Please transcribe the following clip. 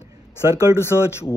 Circle to search.